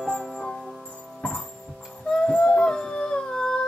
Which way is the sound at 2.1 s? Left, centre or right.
Centre.